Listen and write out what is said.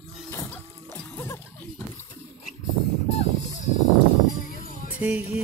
Take it.